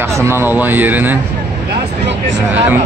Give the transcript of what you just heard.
Yaxından olan yerinin.